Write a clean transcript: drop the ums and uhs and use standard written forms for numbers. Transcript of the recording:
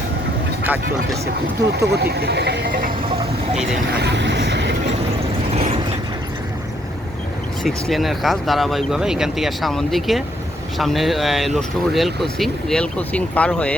কাজ চলতেছে খুব দ্রুত গতিতে। এই দেখেন কাজ চলতেছে, 6 লেনের কাজ ধারাবাহিকভাবে। এখান থেকে সামন দিকে সামনে লক্ষ্মীপুর রেল ক্রসিং পার হয়ে।